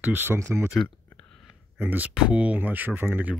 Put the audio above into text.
Do something with it. And this pool, not sure if I'm going to get